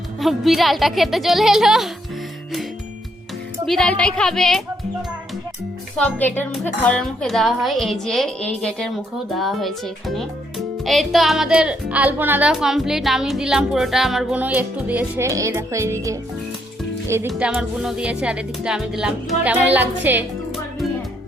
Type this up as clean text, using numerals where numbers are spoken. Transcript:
বিড়ালটা খেতে চলে এলো, বিড়ালটাই খাবে। সব গেটের মুখে, ঘরের মুখে দেওয়া হয়। এই যে এই গেটের মুখেও দেওয়া হয়েছে এখানে। এই তো আমাদের আলপনা দেওয়া কমপ্লিট। আমি দিলাম পুরোটা, আমার বোনও একটু দিয়েছে। এই দেখো এইদিকে, এদিকটা আমার বোনও দিয়েছে আর এদিকটা আমি দিলাম। কেমন লাগছে?